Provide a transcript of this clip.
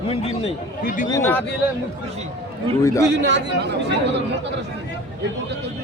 মুই দিম নেই, তুই দিবি না দিলে মুই খুশি। দুই দাঁত। তুই না দিলে মুই খুশি।